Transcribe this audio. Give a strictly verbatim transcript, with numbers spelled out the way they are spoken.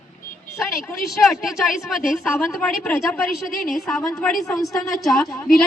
सन एकोणीसशे अठ्ठेचाळीस मध्ये सावंतवाडी प्रजा परिषदेने सावंतवाडी संस्थानाच्या विलय.